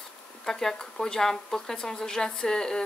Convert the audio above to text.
Tak jak powiedziałam, podkręcam rzęsy.